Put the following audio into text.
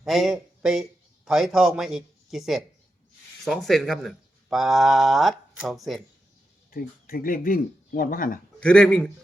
ให้ไปถอยทองมาอีกกี่เซน 2 เซนครับเนี่ย ปาด2 เซน ถือเลขวิ่งงวดว่าหั่นน่ะ ถือเลขวิ่ง